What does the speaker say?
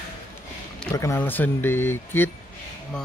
Perkenalan sedikit.